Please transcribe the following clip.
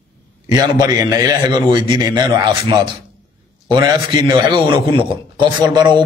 Yaanu baryaynaa, Ilaahay baanu weydiinaynaa inuu caafimaado, oona afkiina waxba uuna ku noqon, qof walbana.